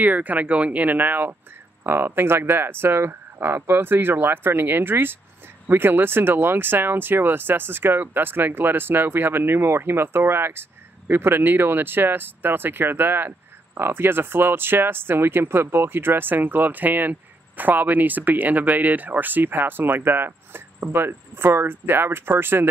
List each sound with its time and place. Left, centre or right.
0.0 s speech: right